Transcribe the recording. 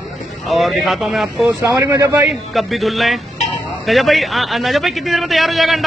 और दिखाता हूँ मैं आपको। अस्सलाम वालेकुम नजब भाई, कब भी धुल रहे हैं। नजब भाई कितनी देर में तैयार हो जाएगा अंडा?